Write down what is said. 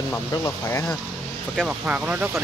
Mầm rất là khỏe ha. Và cái mặt hoa của nó rất là.